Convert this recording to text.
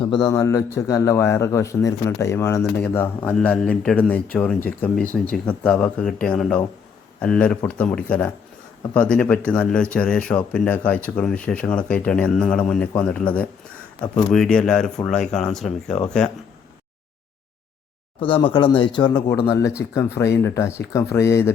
അപ്പോൾ ഇതാ നല്ല ഉച്ചക്ക് നല്ല വയറൊക്കെ വിശന്നിരിക്കുന്ന ടൈമാണെന്നുണ്ടെങ്കിൽ ഇതാ നല്ല അൺലിമിറ്റഡ് നെയ്ച്ചോറും ചിക്കൻ പീസും ചിക്കൻ തവൊക്കെ കിട്ടി അങ്ങനെ ഉണ്ടാവും. നല്ലൊരു പിടുത്തം പിടിക്കല. അപ്പോൾ അതിനെ പറ്റി നല്ലൊരു ചെറിയ ഷോപ്പിന്റെ കാഴ്ചകളും വിശേഷങ്ങളൊക്കെ ആയിട്ടാണ് ഞാൻ നിങ്ങളുടെ മുന്നിലേക്ക് വന്നിട്ടുള്ളത്. അപ്പോൾ വീഡിയോ എല്ലാവരും ഫുള്ളായി കാണാൻ ശ്രമിക്കുക. ഓക്കെ. അപ്പോൾ ഇതാ മക്കളെ, നെയ്ച്ചോറിന്റെ കൂടെ നല്ല ചിക്കൻ ഫ്രൈ ഉണ്ട് കേട്ടോ. ചിക്കൻ ഫ്രൈ ചെയ്ത.